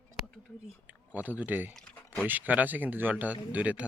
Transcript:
কত দূরে পরিষ্কার আছে, কিন্তু জলটা দূরে।